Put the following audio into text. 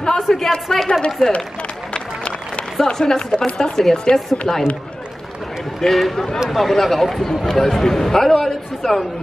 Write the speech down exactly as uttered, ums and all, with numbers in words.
Applaus für Gerd Zweigler, bitte. So, schön, dass du... Was ist das denn jetzt? Der ist zu klein. Nee, den brauchen wir aber nachher auch zum guten Beispiel. Hallo alle zusammen.